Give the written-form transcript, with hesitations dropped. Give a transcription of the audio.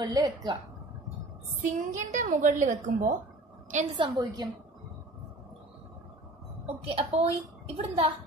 മുകളിൽ വെക്കുക. സിങ്കിന്റെ മുകളിൽ വെക്കുമ്പോൾ എന്ത് സംഭവിക്കും? ഓക്കെ, അപ്പോൾ ഇവിടെ എന്താ?